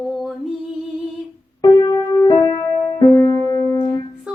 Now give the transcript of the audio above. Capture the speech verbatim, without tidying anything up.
Ми.